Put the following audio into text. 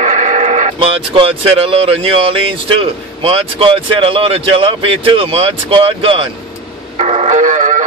Mod Squad said hello to New Orleans too. Mod Squad said hello to Jalopy too. Mod Squad gone.